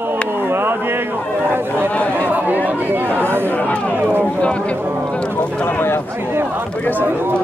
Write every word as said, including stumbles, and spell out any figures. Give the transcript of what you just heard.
Bravo Diego!